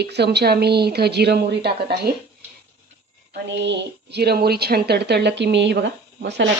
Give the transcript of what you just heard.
एक चमचा मी इथं जिरं मोहरी टाकत आहे आणि जिरं मोहरी छान तडतडलं की मी हे बघा मसाला.